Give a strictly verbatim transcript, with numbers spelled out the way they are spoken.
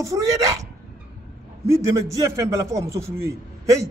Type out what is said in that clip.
Furu ye dɛ, n b'i dɛmɛ diɲɛ fɛn bɛɛ la fo ka muso furu ye. Heyi.